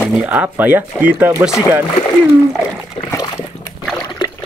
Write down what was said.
Ini apa ya? Kita bersihkan.